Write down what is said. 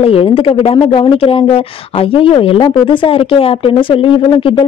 எழுந்துக்க விடாம கவனிக்கிறாங்க. ஐயோ எல்லாம் புதுசா இருக்கே அப்படின்னு சொல்லி இவளும் கிண்டல்.